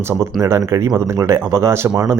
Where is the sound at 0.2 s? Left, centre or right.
Right.